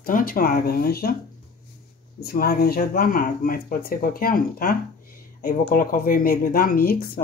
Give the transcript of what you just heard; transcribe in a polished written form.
Bastante laranja. Esse laranja é do amargo, mas pode ser qualquer um, tá? Aí, vou colocar o vermelho da Mix.